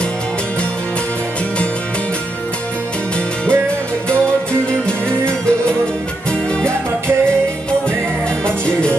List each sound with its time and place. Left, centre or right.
4.8 s music: centre
8.5 s music: centre